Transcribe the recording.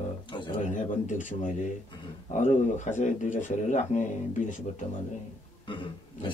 र हिँडे पनि देख्छु मैले। अरू खासै दुईवटा छोरीहरू आफ्नै बिजनेसबट्टामा चाहिँ।